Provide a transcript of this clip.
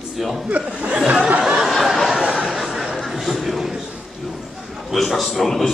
Jo? Jo. Budeš fakt skromný.